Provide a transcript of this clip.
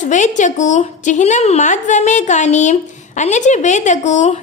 స్వేచ్ఛకు చిహ్నం మాత్రమే కాని అణచివేతకు.